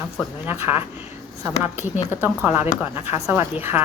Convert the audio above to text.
น้ำฝนด้วยนะคะ สำหรับคลิปนี้ก็ต้องขอลาไปก่อนนะคะ สวัสดีค่ะ